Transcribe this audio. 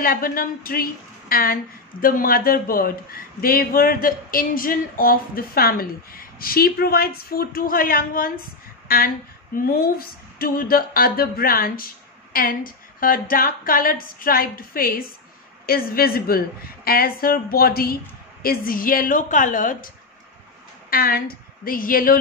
Laburnum tree and the mother bird. They were the engine of the family. She provides food to her young ones and moves to the other branch, and her dark colored striped face is visible as her body is yellow colored and the yellow.